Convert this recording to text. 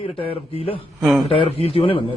ریٹائر وکیل سی، اوہنے منیا۔